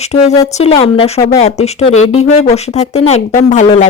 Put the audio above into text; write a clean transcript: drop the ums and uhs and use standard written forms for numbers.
হয়ে যাচ্ছিল, আমরা সবাই অতিষ্ঠ রেডি হয়ে বসে থাকতে না একদম ভালো লাগে।